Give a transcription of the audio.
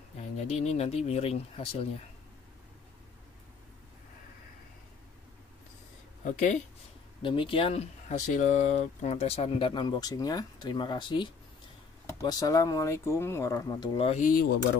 Nah, jadi ini nanti miring hasilnya. Oke, demikian hasil pengetesan dan unboxingnya. Terima kasih. Wassalamualaikum warahmatullahi wabarakatuh.